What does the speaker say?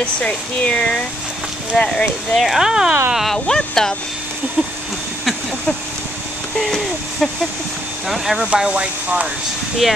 This right here, that right there. Ah, what the? Don't ever buy white cars. Yeah.